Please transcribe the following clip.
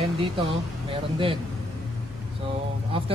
And dito, meron din. So, after